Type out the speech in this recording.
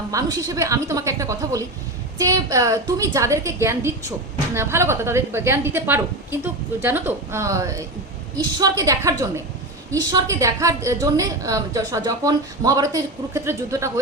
মানুষ হিসেবে আমি তোমাকে একটা কথা বলি যে তুমি যাদেরকে জ্ঞান দিচ্ছ, ভালো কথা, তাদের জ্ঞান দিতে পারো, কিন্তু জানো তো ঈশ্বরকে দেখার জন্যে যখন মহাভারতের কুরুক্ষেত্রের যুদ্ধটা।